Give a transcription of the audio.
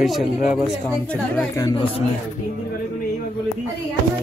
चल रहा है, बस काम चल रहा है कैनवस में।